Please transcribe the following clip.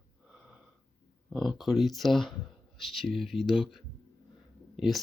Okolica, właściwie widok. Jest.